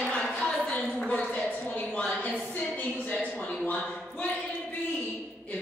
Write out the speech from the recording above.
And my cousin who works at 21, and Sydney who's at 21, wouldn't be if